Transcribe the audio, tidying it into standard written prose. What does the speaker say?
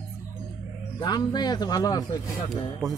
দাম দেয় আছে, ভালো আছে, ঠিক আছে।